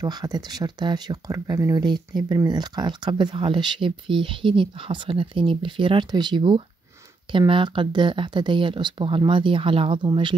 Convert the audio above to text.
وحدات الشرطة في قربة من ولاية نابل من إلقاء القبض على شاب في حين تحصن الثاني بالفرار تجيبوه. كما قد اعتدي الأسبوع الماضي على عضو مجلس.